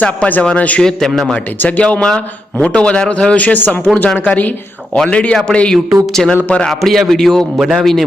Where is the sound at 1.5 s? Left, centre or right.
Left.